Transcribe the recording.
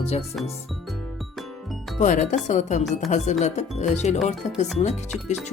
Olacaksınız. Bu arada salatamızı da hazırladık. Şöyle orta kısmına küçük bir